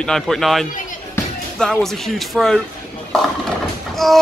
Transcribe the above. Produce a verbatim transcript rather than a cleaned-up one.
nine point nine. That was a huge throw. Oh!